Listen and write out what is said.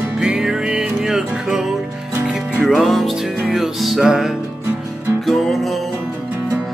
Beer in your coat, keep your arms to your side. Going home.